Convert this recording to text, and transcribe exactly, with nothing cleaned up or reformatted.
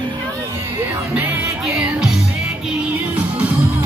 Yeah, begging, begging you.